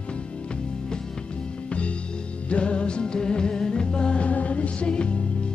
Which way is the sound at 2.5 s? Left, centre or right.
Left.